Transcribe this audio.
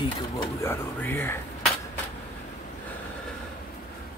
Peek of what we got over here.